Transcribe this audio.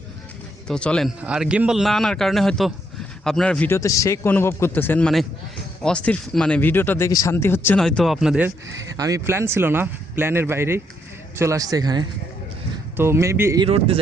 তো চলেন, আর গিম্বল না আনার কারণে হয়তো আপনারা ভিডিওতে শেক অনুভব করতেছেন, মানে অস্থির, মানে ভিডিওটা দেখে শান্তি হচ্ছে না হয়তো আপনাদের। আমি প্ল্যান ছিল না, প্ল্যানের বাইরেই চলে আসছে এখানে। তো মেবি এই রোড দিয়ে।